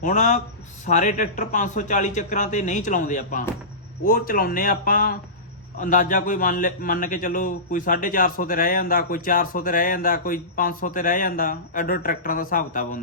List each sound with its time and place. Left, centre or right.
0.0 s a man's voice: left